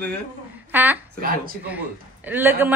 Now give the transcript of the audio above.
हा? गासिखौबो। लोगो।